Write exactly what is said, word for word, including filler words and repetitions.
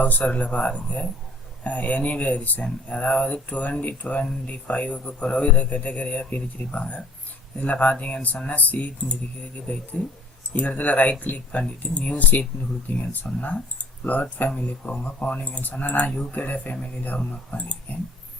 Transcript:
ப்ரௌசரில் பாருங்கள், எனி வேரிசன், அதாவது டுவெண்ட்டி டுவெண்ட்டி ஃபைவுக்கு பிறகு இதை கேட்டகரியாக பிரிச்சிருப்பாங்க. இதில் பார்த்தீங்கன்னு சொன்னால் சீட் இருக்குது. இதுக்கு போயிட்டு இடத்துல ரைட் கிளிக் பண்ணிவிட்டு நியூ சீட்னு கொடுத்தீங்கன்னு சொன்னால் லோட் ஃபேமிலி போங்க. போனீங்கன்னு சொன்னால் நான் யூகேட ஃபேமிலி டவுன்லோட் பண்ணியிருக்கேன்.